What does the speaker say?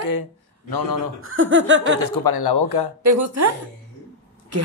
No, no, no. Que te escupan en la boca. ¿Te gusta? Qué